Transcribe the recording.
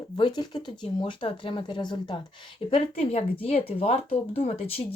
Ви тільки тоді можете отримати результат. І перед тим, як діяти, варто обдумати, чи